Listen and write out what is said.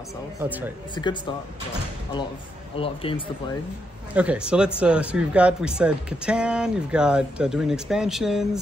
Ourselves. That's right. It's a good start, but a lot of games to play. Okay, so let's. So we've got, we said Catan. You've got Dominion Expansions.